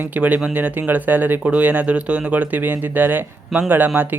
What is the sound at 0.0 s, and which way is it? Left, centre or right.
A man's voice, right.